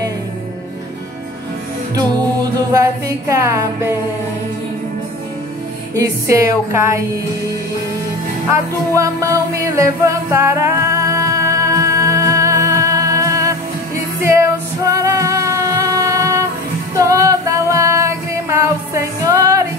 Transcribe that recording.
Tudo vai ficar bem. E se eu cair, a tua mão me levantará. E se eu chorar, toda lágrima o Senhor.